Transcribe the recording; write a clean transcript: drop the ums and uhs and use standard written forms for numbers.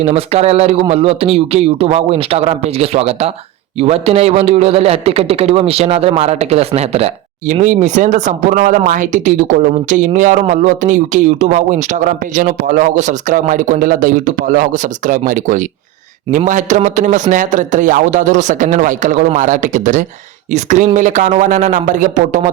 ನಮಸ್ಕಾರ ಎಲ್ಲರಿಗೂ, Mallu ಹತ್ತನಿ UK YouTube ಹಾಗೂ ಇನ್ಸ್ಟಾಗ್ರಾಮ್ ಪೇಜ್ಗೆ ಸ್ವಾಗತ. ಇವತ್ತಿನ ಈ ಒಂದು ವಿಡಿಯೋದಲ್ಲಿ ಹತ್ತಿ ಕಟ್ಟಿ ಕಡಿಯುವ ಮಿಷನ್ ಆದರೆ ಮಾರಾಟಕ್ಕಿದೆ ಸ್ನೇಹಿತರೆ. ಇನ್ನು ಈ ಮಿಷನ್ ಸಂಪೂರ್ಣವಾದ ಮಾಹಿತಿ ತಿಳಿದುಕೊಳ್ಳುವ ಮುಂಚೆ, ಇನ್ನು ಯಾರು ಮಲ್ಲು ಹತ್ತನಿ UK YouTube ಹಾಗೂ ಇನ್ಸ್ಟಾಗ್ರಾಮ್ ಪೇಜನ್ನು ಫಾಲೋ ಹಾಗೂ ಸಬ್ಸ್ಕ್ರೈಬ್ ಮಾಡಿಕೊಂಡಿಲ್ಲ, ದಯವಿಟ್ಟು ಫಾಲೋ ಹಾಗೂ ಸಬ್ಸ್ಕ್ರೈಬ್ ಮಾಡಿಕೊಳ್ಳಿ. ನಿಮ್ಮ ಹತ್ತಿರ ಮತ್ತು ನಿಮ್ಮ ಸ್ನೇಹಿತರ ಹತ್ತಿರ ಯಾವುದಾದರೂ ಸೆಕೆಂಡ್ ಹ್ಯಾಂಡ್ ವೆಹಿಕಲ್ಗಳು ಮಾರಾಟಕ್ಕಿದ್ದರೆ, ಈ ಸ್ಕ್ರೀನ್ ಮೇಲೆ ಕಾಣುವ ನನ್ನ ನಂಬರ್ಗೆ ಫೋಟೋ.